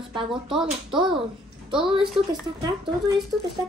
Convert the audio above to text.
Pagó todo, todo. Todo esto que está acá, todo esto que está